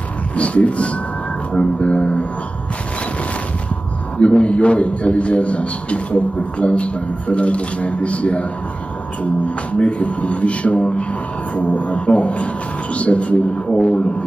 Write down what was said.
The states, and even your intelligence has picked up the plans by the federal government this year to make a provision for a bond to settle all of the